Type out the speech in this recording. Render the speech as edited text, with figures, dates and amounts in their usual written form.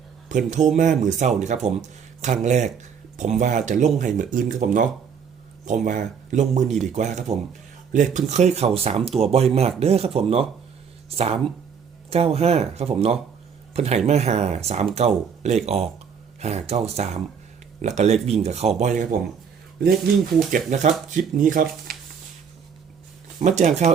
เพิ่นโทรมามื้อเช้านี่ครับผมครั้งแรกผมว่าจะลงให้มื้ออื่นครับผมเนาะ ผมว่าลงมือนี้ดีกว่าครับผม เลขเพิ่นเคยเข้า3ตัวบ่อยมากเด้อครับผมเนาะ395ครับผมเนาะเพิ่นให้มา539เลขออก593แล้วก็เลขวิ่งกับเข้าบ่อยครับผม เลขวิ่งภูเก็ตนะครับคลิปนี้ครับ มาแจ้งข่าว